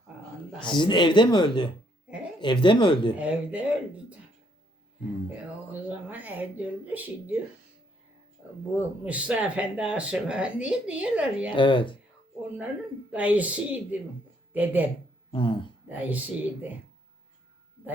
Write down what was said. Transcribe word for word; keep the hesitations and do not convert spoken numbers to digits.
Onda Sizin evde mi öldü? He? Evde mi öldü? Evde öldü tabii. Hmm. E, o zaman evde öldü şimdi. Bu Mustafa Efendi Asım Efendi diyorlar ya. Evet. Onların dayısıydı dedem. Hmm. Dayısıydı.